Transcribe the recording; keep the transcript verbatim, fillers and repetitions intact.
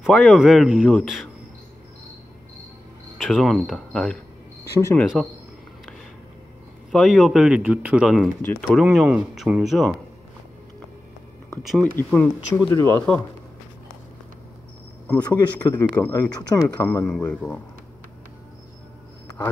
Fire Valley Newt. 죄송합니다. 아이, 심심해서. Fire Valley Newt라는 이제 도룡뇽 종류죠. 그 친구, 이쁜 친구들이 와서 한번 소개시켜 드릴 겸. 아, 이거 초점이 이렇게 안 맞는 거예요, 이거.